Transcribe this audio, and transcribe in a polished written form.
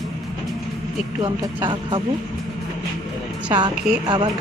একটু আমরা চা খাবো, চা খেয়ে আবার।